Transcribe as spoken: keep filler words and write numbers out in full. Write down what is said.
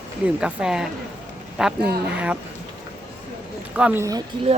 ดื่มกาแฟ แป๊บหนึ่งนะครับ ก็มีให้ที่เลือก